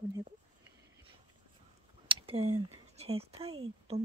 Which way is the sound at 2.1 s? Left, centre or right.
Centre.